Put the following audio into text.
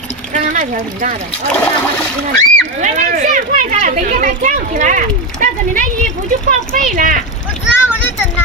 刚刚那条挺大的，哦，那里。来来，吓坏他了，等一下他跳起来了，到时候你那衣服就报废了。我知道，我在等他。